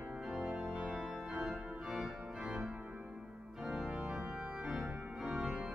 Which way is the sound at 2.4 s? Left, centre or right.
Right.